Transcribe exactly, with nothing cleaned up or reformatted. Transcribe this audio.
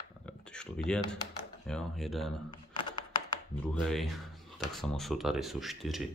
Tak, aby to šlo vidět, jo, jeden, druhý, tak samo jsou tady, jsou čtyři.